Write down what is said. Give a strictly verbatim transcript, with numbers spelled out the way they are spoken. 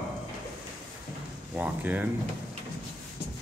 Walk in.